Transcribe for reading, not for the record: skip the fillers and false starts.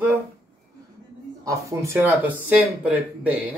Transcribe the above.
Ha funzionato sempre bene.